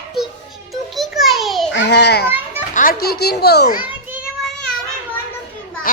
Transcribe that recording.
তুই কি করে? হ্যাঁ, আর কি কিনবো?